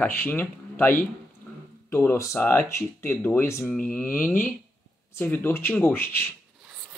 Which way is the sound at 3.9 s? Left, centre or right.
Left.